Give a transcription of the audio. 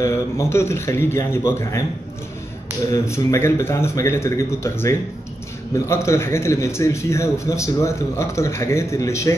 منطقة الخليج يعني بوجه عام، في المجال بتاعنا، في مجال التدريب والتغذية، من أكتر الحاجات اللي بنتسأل فيها، وفي نفس الوقت من أكتر الحاجات اللي.